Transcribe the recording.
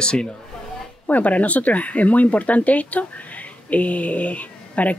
Bueno, para nosotros es muy importante esto, para